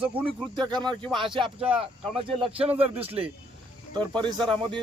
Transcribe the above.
असं कोणी कृत्य करणार किंवा असे आपल्या कोणाचे लक्षणं जर दिसले तर परिसरामध्ये.